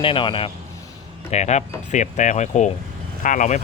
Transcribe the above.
แน่นอนนะครับ แต่ถ้าเสียบแต่หอยโข่งถ้าเราไม่